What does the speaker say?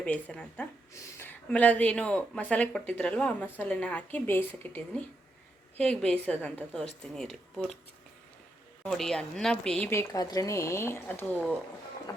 ಬೇಯಿಸೋಣ ಅಂತ. ಆಮೇಲೆ ಅದೇನು ಮಸಾಲೆ ಕೊಟ್ಟಿದ್ರಲ್ವ, ಆ ಮಸಾಲೆನ ಹಾಕಿ ಬೇಯಿಸೋಕ್ಕಿಟ್ಟಿದ್ದೀನಿ. ಹೇಗೆ ಬೇಯಿಸೋದಂತ ತೋರಿಸ್ತೀನಿ ರೀ ಪೂರ್ತಿ. ನೋಡಿ, ಅನ್ನ ಬೇಯಬೇಕಾದ್ರೇ ಅದು.